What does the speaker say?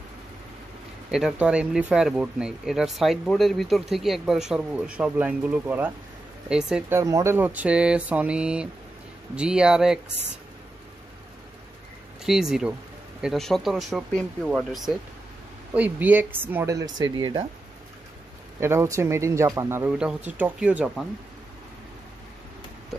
এটার তো আর amplifier board নেই, এটার সাইড বোর্ডের ভিতর থেকে একবার সব লাইনগুলো করা। এই সেটটার মডেল হচ্ছে সনি GRX 30। এটা 1700 PMP ওয়ার্ডের সেট, ওই BX মডেলের সেটই এটা। এটা হচ্ছে মেড ইন জাপান, আর ওইটা হচ্ছে টোকিও জাপান। তো।